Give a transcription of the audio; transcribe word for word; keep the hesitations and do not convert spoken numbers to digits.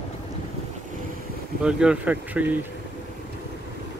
Burger factory.